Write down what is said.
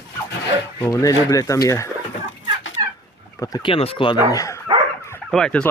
Бо вони люблять, там є патики наскладені. Давайте.